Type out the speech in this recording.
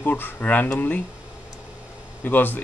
Randomly, because